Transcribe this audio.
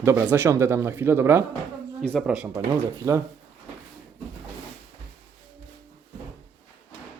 Dobra, zasiądę tam na chwilę, dobra? Dobrze. I zapraszam panią za chwilę.